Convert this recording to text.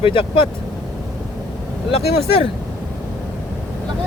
May jackpot. Laki, master. Laki.